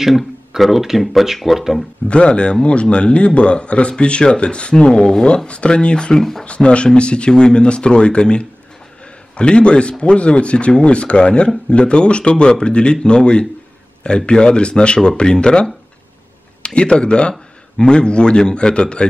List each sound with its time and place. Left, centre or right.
0.6 s speech: centre
2.0 s a man's voice: left
6.1 s speech: centre
6.4 s a man's voice: left
16.6 s a man's voice: left